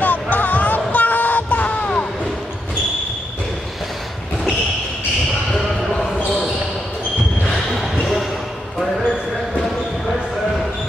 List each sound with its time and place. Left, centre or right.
0.0 s music: left
7.7 s basketball bounce: centre